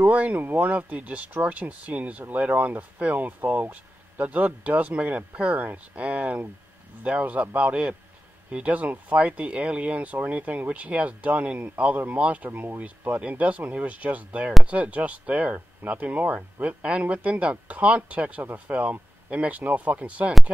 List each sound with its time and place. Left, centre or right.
0.1 s speech: right